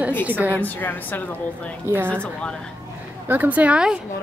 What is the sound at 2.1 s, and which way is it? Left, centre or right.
Speech, centre.